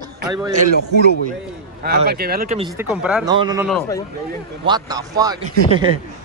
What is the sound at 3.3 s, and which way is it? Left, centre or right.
Speech, centre.